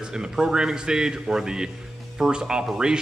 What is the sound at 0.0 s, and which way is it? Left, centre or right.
A man's voice, centre.